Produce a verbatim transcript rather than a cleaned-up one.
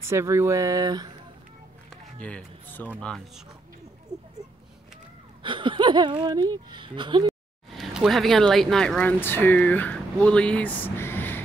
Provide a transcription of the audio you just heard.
It's everywhere. Yeah, it's so nice. Honey. We're having a late night run to Woolies.